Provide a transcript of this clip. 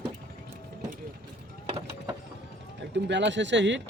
একদম বেলা শেষে হিট।